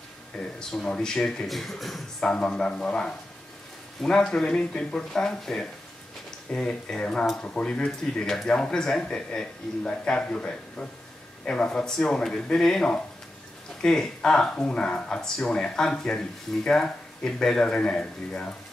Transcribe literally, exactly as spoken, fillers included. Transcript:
Eh, sono ricerche che stanno andando avanti. Un altro elemento importante è, è un altro polipeptide che abbiamo presente, è il cardiopep. È una frazione del veleno che ha una azione antiaritmica e beta-adrenergica.